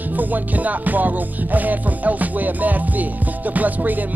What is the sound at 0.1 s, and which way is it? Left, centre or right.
Music, right.